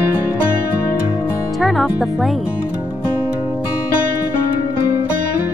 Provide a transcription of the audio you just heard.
Turn off the flame.